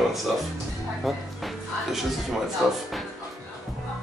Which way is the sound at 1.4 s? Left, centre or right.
Centre.